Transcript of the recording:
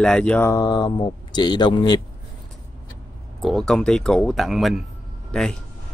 Là do một chị đồng nghiệp của công ty cũ tặng mình. Đây.